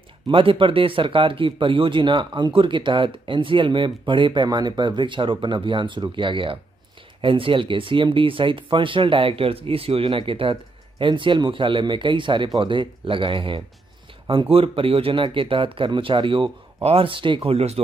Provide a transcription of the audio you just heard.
मध्य प्रदेश सरकार की परियोजना अंकुर के तहत एनसीएल में बड़े पैमाने पर वृक्षारोपण अभियान शुरू किया गया। एनसीएल के सीएमडी सहित फंक्शनल डायरेक्टर्स इस योजना के तहत एनसीएल मुख्यालय में कई सारे पौधे लगाए हैं। अंकुर परियोजना के तहत कर्मचारियों और स्टेक होल्डर्स।